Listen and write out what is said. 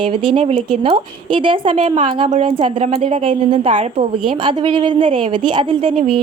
രേവതിനെ വിളിക്കുന്നു. ഇതേ സമയം മാങ്ങ മുഴുവൻ ചന്ദ്രമതിയുടെ കയ്യിൽ നിന്നും താഴെ പോവുകയും അതുവഴി വരുന്ന രേവതി അതിൽ തന്നെ.